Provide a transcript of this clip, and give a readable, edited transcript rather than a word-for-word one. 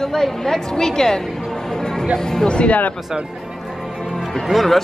Delayed next weekend. You'll see that episode. If you want to.